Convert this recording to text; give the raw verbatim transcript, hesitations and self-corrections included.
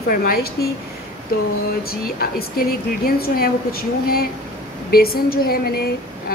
फरमाइश थी। तो जी इसके लिए इंग्रेडिएंट्स जो हैं वो कुछ यूँ हैं। बेसन जो है मैंने।